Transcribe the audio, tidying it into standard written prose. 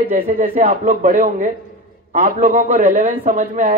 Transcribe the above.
जैसे जैसे आप लोग बड़े होंगे, आप लोगों को रेलेवेंस समझ में आए।